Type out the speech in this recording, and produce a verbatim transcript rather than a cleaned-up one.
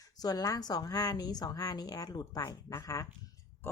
ส่วนล่าง สองห้า นี้ สองห้า นี้แอดหลุดไปนะคะ